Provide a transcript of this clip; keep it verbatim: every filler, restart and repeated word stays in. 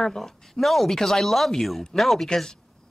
Horrible. No, because I love you. No, because.